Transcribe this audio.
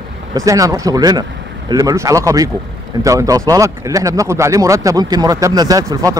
بس إحنا هنروح شغلنا اللي ملوش علاقة بيكم. انت واصله لك اللي إحنا بناخد عليه مرتب، ويمكن مرتبنا زاد في الفترة.